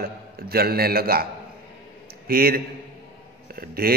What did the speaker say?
जलने लगा। फिर ढेर।